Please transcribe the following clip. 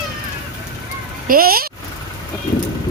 ए.